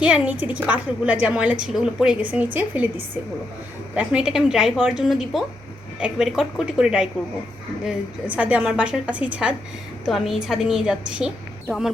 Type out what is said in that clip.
আর নিচে দেখি পাথরগুলো যা ময়লা ছিল ওগুলো পড়ে গেছে, নিচে ফেলে দিচ্ছে ওগুলো। তো এখন এটাকে আমি ড্রাই হওয়ার জন্য দিব, একবারে কটকটি করে ড্রাই করব। ছাদে, আমার বাসার কাছেই ছাদ, তো আমি ছাদে নিয়ে যাচ্ছি। তো আমার